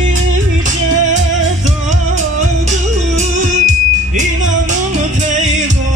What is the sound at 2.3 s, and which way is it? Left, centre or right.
Music, right.